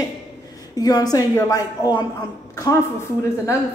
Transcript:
You know what I'm saying? You're like, oh, I'm comfort food is another